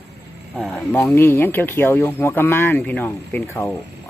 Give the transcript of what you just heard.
หม่องนี้ยังเขียวๆ อยู่ หัวกะมานพี่น้อง เป็นข้าว